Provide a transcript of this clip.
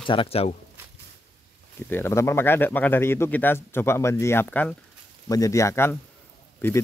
jarak jauh. Gitu ya teman-teman. Maka dari itu kita coba menyediakan bibit.